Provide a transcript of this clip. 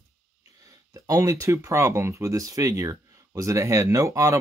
The only two problems with this figure was that it had no auto